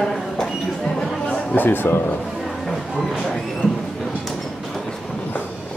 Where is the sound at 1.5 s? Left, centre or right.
Left.